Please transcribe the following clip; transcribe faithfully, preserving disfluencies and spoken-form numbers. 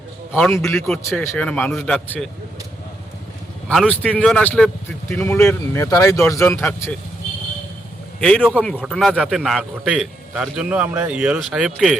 Form বিলি করছে, সেখানে মানুষ ডাকছে। মানুষ তিনজন আসলে তৃ- তৃণমূলের নেতারাই দশজন থাকছে। এই রকম ঘটনা যাতে না ঘটে, তার জন্য আমরা ইআরও সাহেবকে।